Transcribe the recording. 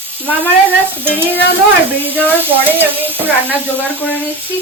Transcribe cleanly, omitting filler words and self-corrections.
মামারা জাস্ট বেরিয়ে গেল, আর বেরিয়ে যাওয়ার পরেই আমি একটু রান্নার জোগাড় করে নিচ্ছি।